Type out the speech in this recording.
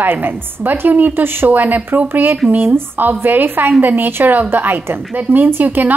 Requirements. But you need to show an appropriate means of verifying the nature of the item. That means you cannot